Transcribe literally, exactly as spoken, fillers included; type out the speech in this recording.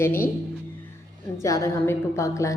ஜாதக அமைப்பு பார்க்கலாம்.